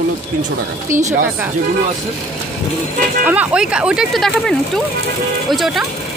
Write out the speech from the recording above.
300 টাকা। 300 টাকা। যেগুলো আছে। আমার ওইটা একটু দেখাবেন একটু, ওই যে ওটা।